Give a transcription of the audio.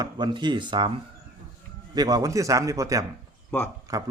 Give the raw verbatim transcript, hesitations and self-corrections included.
วันที่สาม เรียกว่าวันที่สามนี่พอแต้ม บ่ ครับ